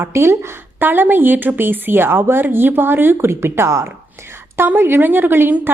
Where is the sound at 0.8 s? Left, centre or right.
Right.